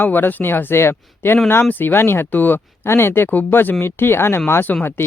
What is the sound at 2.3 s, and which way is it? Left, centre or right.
Speech, left.